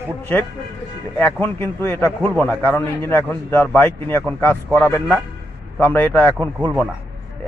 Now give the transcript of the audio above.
Shape. এখন কিন্তু এটা খুলবো না, কারণ ইঞ্জিন এখন যার বাইক তিনি এখন কাজ করাবেন না, তো আমরা এটা এখন খুলবো না।